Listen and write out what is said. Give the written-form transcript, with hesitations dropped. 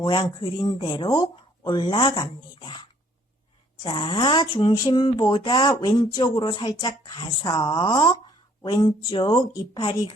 모양 그린 대로 올라갑니다. 자, 중심보다 왼쪽으로 살짝 가서 왼쪽 이파리.